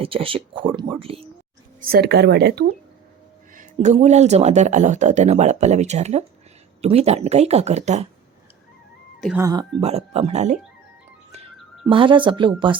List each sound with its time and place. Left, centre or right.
0.0 s speech: right
1.9 s speech: right
3.5 s a sound: right
3.9 s speech: right
9.4 s speech: centre
11.9 s speech: right